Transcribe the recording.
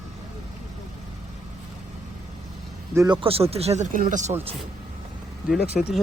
2,36,000 kilometre চলছে, 2,36।